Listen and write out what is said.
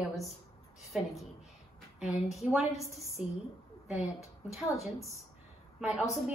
Was finicky, and he wanted us to see that intelligence might also be